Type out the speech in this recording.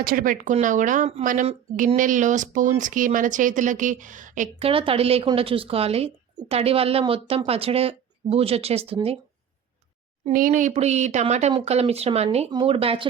పచ్చడి పెట్టుకున్నా కూడా మనం గిన్నెల్లో, స్పూన్స్కి, మన చేతులకి ఎక్కడ తడి లేకుండా చూసుకోవాలి. తడి వల్ల మొత్తం పచ్చడి బూజు వచ్చేస్తుంది. నేను ఇప్పుడు ఈ టమాటా ముక్కల మిశ్రమాన్ని 3 బ్యాచ్లు.